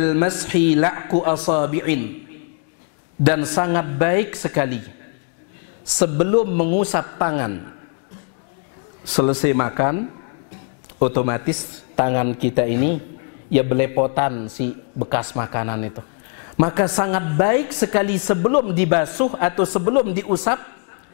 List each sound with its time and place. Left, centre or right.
0.0 s a man's voice: centre
3.3 s speech: centre
5.9 s a man's voice: centre
9.1 s a man's voice: centre